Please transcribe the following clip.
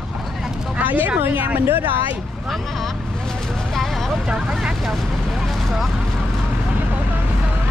Tờ giấy 10.000 mình đưa rồi. Hả? 40 có 60.